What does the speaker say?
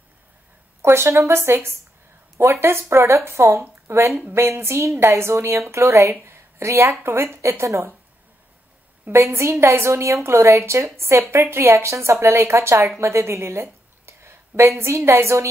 Question number 6. What is product formed when benzene diazonium chloride react with ethanol? Benzene diazonium क्लोराईडचे separate reactions आपल्याला एका चार्टमध्ये दिलेले आहेत. Benzene diazonium.